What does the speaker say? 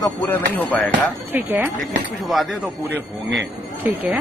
तो पूरा नहीं हो पाएगा, ठीक है, लेकिन कुछ वादे तो पूरे होंगे। ठीक है।